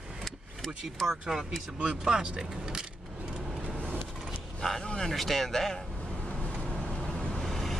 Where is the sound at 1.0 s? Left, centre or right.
Centre.